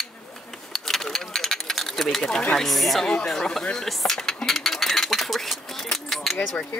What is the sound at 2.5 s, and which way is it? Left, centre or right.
Speech, centre.